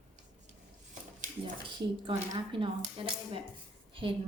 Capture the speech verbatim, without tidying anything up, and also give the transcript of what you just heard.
เดี๋ยวขีดก่อนนะพี่น้องจะได้แบบเห็น